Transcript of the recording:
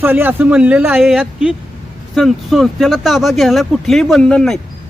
साली असं म्हणलेलं आहे यात की संस्थेला ताबा घ्यायला कुठलेही बंधन नाही.